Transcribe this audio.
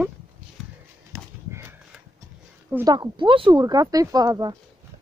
Nu știu dacă pot să urc, asta e faza.